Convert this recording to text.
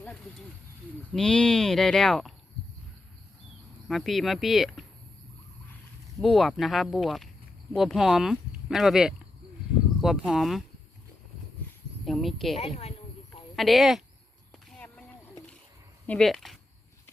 นี่ได้แล้ว มาพี่มาพี่ บวบนะคะ บวบ บวบหอมแมันบ่เบะบวบหอม ยังไม่แก่เลยอันเดนี่เบะ